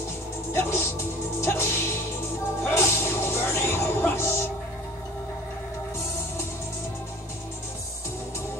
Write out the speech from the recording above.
Burning Rush!